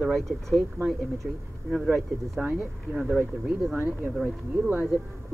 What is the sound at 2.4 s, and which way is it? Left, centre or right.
Speech, right.